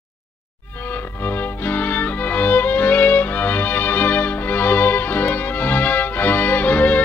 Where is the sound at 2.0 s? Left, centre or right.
Left.